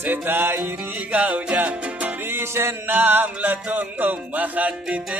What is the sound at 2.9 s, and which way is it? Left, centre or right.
Music, right.